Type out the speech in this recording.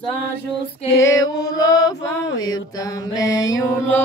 Anjos que o louvam, eu também o louvo.